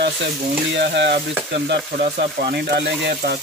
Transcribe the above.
से भून लिया है। अब इसके अंदर थोड़ा सा पानी डालेंगे ताकि।